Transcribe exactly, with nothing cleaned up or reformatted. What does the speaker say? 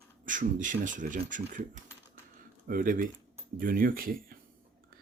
Şunun dişine süreceğim çünkü öyle bir dönüyor ki.